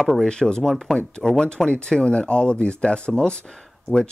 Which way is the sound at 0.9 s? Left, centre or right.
Left.